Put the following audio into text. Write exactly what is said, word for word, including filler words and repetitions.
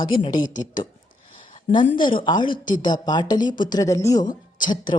ನಡೆಯುತ್ತಿತ್ತು. ನಂದರು ಆಳುತ್ತಿದ್ದ ಪಾಟಲಿಪುತ್ರದಲ್ಲಿಯೂ ಛತ್ರ.